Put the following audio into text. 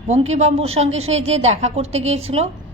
বঙ্কিমবাবুর সঙ্গে সে যে দেখা করতে গিয়েছিল।